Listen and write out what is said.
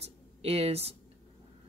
Is.